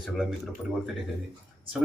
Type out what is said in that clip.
सगळा मित्र परिवार त्या ठिकाणी. सगळे.